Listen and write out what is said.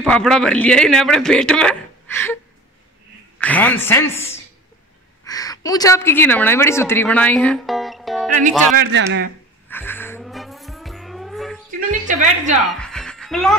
फाफड़ा भर लिया इन्हें अपने पेट में। नॉनसेंस। मूछ आपकी की ना बनाई, बड़ी सुथरी बनाई है। अरे नीचे बैठ जाना है। चिन्नू, नीचे बैठ जा। मैं।